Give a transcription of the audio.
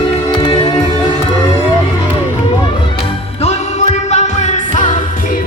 눈물방울 삼키.